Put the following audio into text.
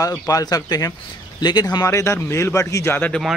पाल सकते हैं, लेकिन हमारे इधर मेल बर्ड की ज़्यादा डिमांड।